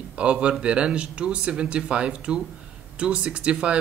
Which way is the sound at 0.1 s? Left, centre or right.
Centre.